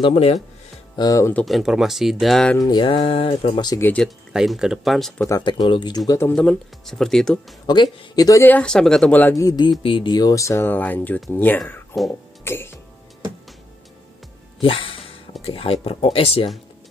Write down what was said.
Teman-teman ya, untuk informasi dan ya informasi gadget lain ke depan seputar teknologi juga teman-teman, seperti itu. Oke, itu aja ya, sampai ketemu lagi di video selanjutnya. Oke ya, oke, HyperOS ya.